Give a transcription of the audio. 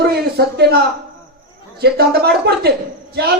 ಈಗ ಸತ್ಯನ ಸಿದ್ಧಾಂತ ಮಾಡಿಕೊಡ್ತೇನೆ. ಚಾಲು.